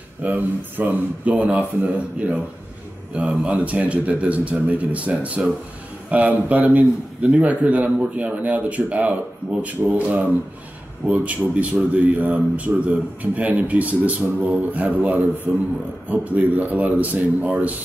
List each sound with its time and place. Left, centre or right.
0.2 s a man's voice: right